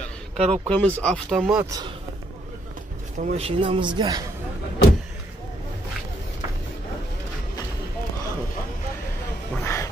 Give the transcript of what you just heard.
Korobkamiz avtomat. Avtomashinamizga.